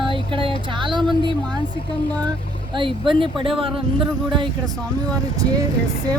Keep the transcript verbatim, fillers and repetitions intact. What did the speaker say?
ఇక్కడ చాలామంది మానసికంగా ఇబ్బంది పడేవారందరూ కూడా ఇక్కడ స్వామివారి చే సేవ.